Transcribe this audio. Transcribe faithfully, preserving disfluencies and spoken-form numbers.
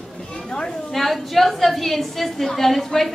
Now Joseph, he insisted that his wife.